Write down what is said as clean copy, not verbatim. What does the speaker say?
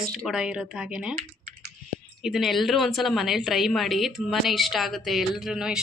ಕೂಡ ಇರುತ್ತೆ. ಹಾಗೆಯೇ ಇದನ್ನ ಎಲ್ಲರೂ ಒಂದ್ಸಲ ಮನೇಲಿ ಟ್ರೈ ಮಾಡಿ, ತುಂಬಾ ಇಷ್ಟ ಆಗುತ್ತೆ, ಎಲ್ರೂ.